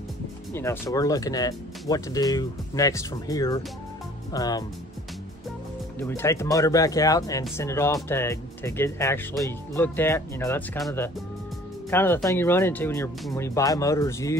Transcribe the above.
You know, so we're looking at what to do next from here. Do we take the motor back out and send it off to get actually looked at? You know, that's kind of the thing you run into when you buy motors used.